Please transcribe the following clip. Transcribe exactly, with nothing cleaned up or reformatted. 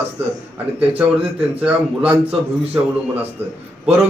असतं आणि त्याच्यावरती त्यांच्या मुलांचं भविष्य अवलंबून असतं. परंतु.